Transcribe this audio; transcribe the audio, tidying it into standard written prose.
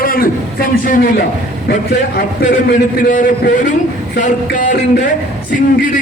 സംശയമൊന്നുമില്ല. പക്ഷെ അത്തരം എഴുത്തുകാരെ പോലും സർക്കാരിന്റെ ചിങ്കിടി.